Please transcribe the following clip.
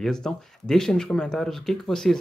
Então, deixem nos comentários o que que vocês